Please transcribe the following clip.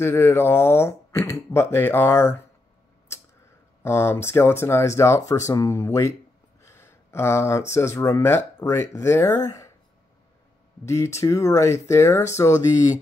At all, but they are skeletonized out for some weight. It says Remette right there, D2 right there. So the